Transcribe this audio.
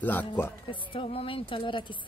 L'acqua. Questo momento allora ti